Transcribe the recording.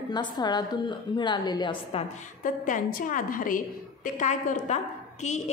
घटनास्थळातून मिळालेले असतात. तर त्यांच्या आधारे ते काय करतात की.